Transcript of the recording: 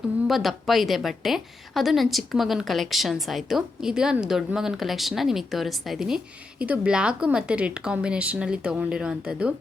ತುಂಬ ದಪ್ಪ ಇದೆ ಬಟ್ಟೆ. ಅದು ನನ್ನ ಚಿಕ್ಕ ಮಗನ ಕಲೆಕ್ಷನ್ಸ್ ಆಯಿತು. ಇದು ನನ್ನ ದೊಡ್ಡ ಮಗನ ಕಲೆಕ್ಷನ್ನ ನಿಮಗೆ ತೋರಿಸ್ತಾ ಇದ್ದೀನಿ. ಇದು ಬ್ಲ್ಯಾಕು ಮತ್ತು ರೆಡ್ ಕಾಂಬಿನೇಷನಲ್ಲಿ ತೊಗೊಂಡಿರೋ ಅಂಥದ್ದು.